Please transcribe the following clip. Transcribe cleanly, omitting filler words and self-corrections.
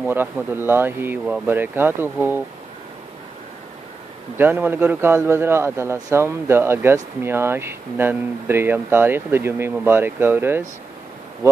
ورحمت الله وبرکاته. ګرانو ملګرو، کال 2018 د اګست میاشت نن دریم تاریخ د جمعې مبارکه ورځ.